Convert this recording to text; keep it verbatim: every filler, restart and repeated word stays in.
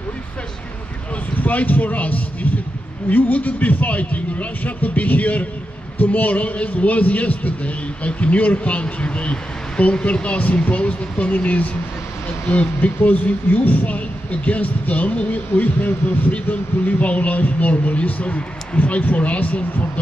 We thank you because you fight for us. If it, you wouldn't be fighting, Russia could be here tomorrow as was yesterday, like in your country, they conquered us, imposed the communism. And uh, because you, you fight against them, we, we have uh, freedom to live our life normally. So you fight for us and for the